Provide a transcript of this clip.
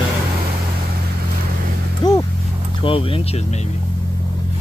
12 inches maybe.